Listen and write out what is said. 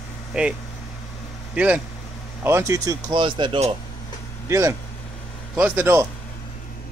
Hey, Dylan, I want you to close the door. Dylan, close the door.